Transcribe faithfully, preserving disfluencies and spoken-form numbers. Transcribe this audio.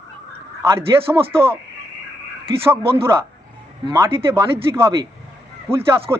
আর যে সমস্ত কৃষক বন্ধুরা মাটিতে বাণিজ্যিকভাবে কুল চাষ করছে।